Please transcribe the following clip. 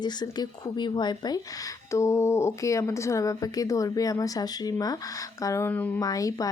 ইঞ্জেকশনকে খুবই ভয় পাই। তো ওকে আমাদের সোনা বাবাকে ধরবে আমার শাশুড়ি মা, কারণ মাই।